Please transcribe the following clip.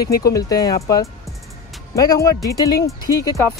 देखने को मिलते हैं यहाँ पर। मैं कहूँगा डिटेलिंग ठीक है, काफ़ी।